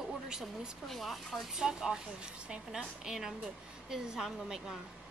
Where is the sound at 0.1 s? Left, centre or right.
Centre.